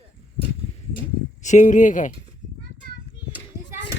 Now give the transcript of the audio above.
Savoury आहे काय?